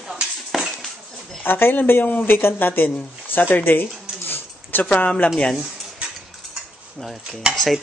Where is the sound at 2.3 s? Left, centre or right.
Left.